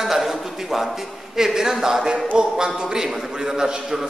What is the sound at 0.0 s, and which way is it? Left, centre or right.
A man's voice, centre.